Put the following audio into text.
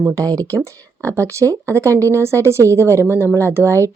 ബുദ്ധിമുട്ടായിരിക്കും. പക്ഷേ അത് കണ്ടിന്യൂസ് ആയിട്ട് ചെയ്ത് വരുമ്പോൾ നമ്മൾ അതുമായിട്ട്.